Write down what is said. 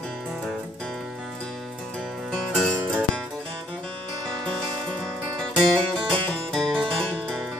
(no speech)